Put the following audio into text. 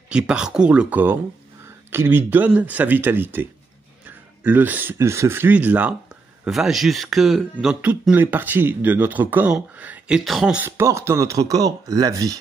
Qui parcourt le corps, qui lui donne sa vitalité. Ce fluide-là va jusque dans toutes les parties de notre corps et transporte dans notre corps la vie.